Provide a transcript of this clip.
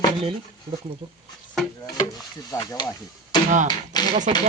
भरलेली. व्यवस्थित जाग्यावर आहे. हां, बघा सध्या.